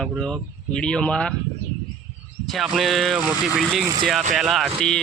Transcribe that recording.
Blog વિડીયોમાં છે. આપણે મોટી બિલ્ડિંગ છે, આ પહેલાં હતી.